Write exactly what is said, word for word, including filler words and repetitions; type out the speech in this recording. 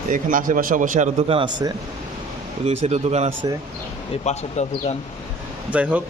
এখানে আশেপাশে অবশ্যই আরও দোকান আছে, ওই সাইডেও দোকান আছে, এই পাশেরটাও দোকান। যাই হোক।